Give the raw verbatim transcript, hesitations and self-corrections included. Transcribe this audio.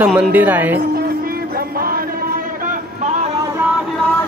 मंदिर आहे.